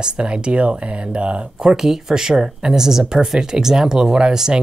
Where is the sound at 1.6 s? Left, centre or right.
Right.